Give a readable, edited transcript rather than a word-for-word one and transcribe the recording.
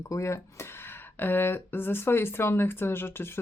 Dziękuję. Ze swojej strony chcę życzyć